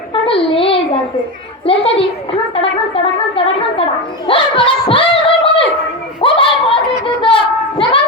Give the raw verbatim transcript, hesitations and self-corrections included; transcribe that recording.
একটা লেজ আছে, লেজটা দি খান কাটা খান কাটা খান কাটা খান কাটা। এই বেটা, ফেল তুমি কোথায় পলাশির যুদ্ধ? সেখান।